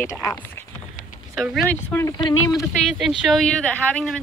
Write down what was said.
To ask. So really just wanted to put a name with the face and show you that having them in